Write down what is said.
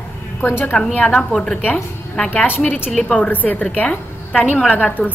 கொஞ்சம் கம்மியாக தான் போட்டிருக்கேன். நான் காஷ்மீரி சில்லி பவுடர் சேர்த்துருக்கேன். தனி மிளகாத்தூள்.